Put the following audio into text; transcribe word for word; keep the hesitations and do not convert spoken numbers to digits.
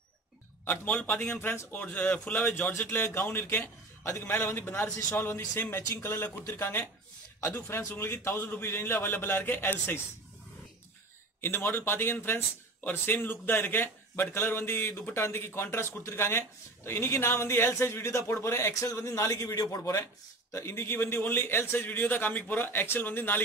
அடுத்த மாடல் பாத்தீங்கன்னா ஃப்ரெண்ட்ஸ், ஒரு ஃபுல்லாவே ஜார்ஜெட்ல கவுன் இருக்கேன். அதுக்கு மேல வந்து பனாரசி ஷால் வந்து சேம் மேட்சிங் கலர்ல கொடுத்துருக்காங்க. அது ஃப்ரெண்ட்ஸ் உங்களுக்கு தௌசண்ட் ருபீஸ் ரேஞ்சில் அவைலபிளா இருக்கு, எல் சைஸ். இந்த மாடல் பாத்தீங்கன்னா ஃப்ரெண்ட்ஸ், ஒரு சேம் லுக் தான் இருக்கு. பட் கலர் வந்து துப்பட்டா வந்து கான்ட்ராஸ்ட் கொடுத்துருக்காங்க. இன்னைக்கு நான் வந்து L size video தான் போட போறேன். எக்ஸல் வந்து நாளைக்கு வீடியோ போட போறேன். இன்னைக்கு வந்து only L size video தான் காமிக்க போறோம். எக்ஸல் வந்து நாளைக்கு.